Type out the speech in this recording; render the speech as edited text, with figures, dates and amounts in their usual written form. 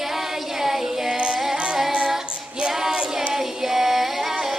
Yeah.